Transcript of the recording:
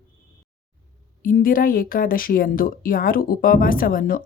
ಇಂದಿರಾ ಏಕಾದಶಿಯಂದು ಯಾರು ಉಪವಾಸವನ್ನು.